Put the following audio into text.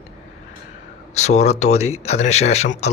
സൂറത്തോതി. അതിനുശേഷം.